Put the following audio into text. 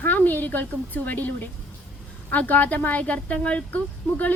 മഹാമേരുകൾക്കും ചുവടിലൂടെ, അഗാധമായ ഗർത്തങ്ങൾക്കു മുകളിൽ.